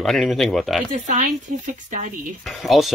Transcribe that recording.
I didn't even think about that. It's a scientific study. Also,